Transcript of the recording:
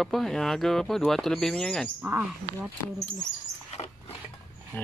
Apa? Yang harga apa? 200 lebih punya kan? Ah, 220.